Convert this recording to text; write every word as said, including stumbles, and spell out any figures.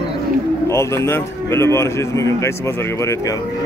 Oldindan bilib borishingiz mumkin qaysi bozorga borayotganimizni.